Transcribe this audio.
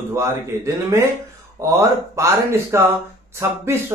बुधवार के दिन में, और पारण इसका 26